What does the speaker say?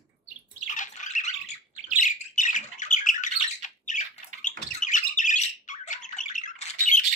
(no speech)